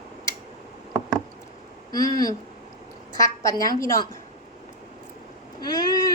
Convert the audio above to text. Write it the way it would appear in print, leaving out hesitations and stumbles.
คักปันยังพี่น้อง